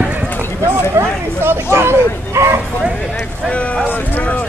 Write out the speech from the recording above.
He was sitting.